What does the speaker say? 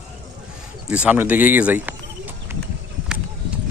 সামনের দিকে এগিয়ে যাই।